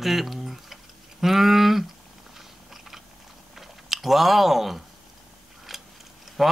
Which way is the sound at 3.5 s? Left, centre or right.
Centre.